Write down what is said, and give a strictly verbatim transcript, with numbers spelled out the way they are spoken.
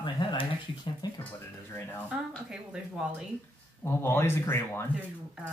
My head, I actually can't think of what it is right now. Um, okay, well, there's WALL-E. Well, WALL-E's a great one. There's uh,